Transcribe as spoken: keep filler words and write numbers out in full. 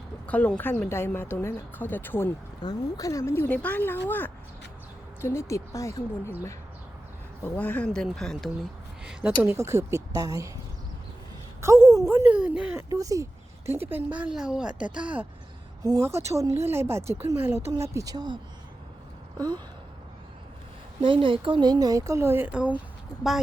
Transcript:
เขาลงขั้นบันไดมาตรงนั้นอ่ะเขาจะชน เอ้าขนาดมันอยู่ในบ้านเราอะจนได้ติดป้ายข้างบนเห็นไหมบอกว่าห้ามเดินผ่านตรงนี้ แล้วตรงนี้ก็คือปิดตาย เขาห่วงคนอื่นน่ะ ดูสิ ถึงจะเป็นบ้านเราอะแต่ถ้าหัวเขาชนหรืออะไรบาดเจ็บขึ้นมาเราต้องรับผิดชอบ เอ้าไหนๆก็ไหนๆก็เลยเอาบ้าย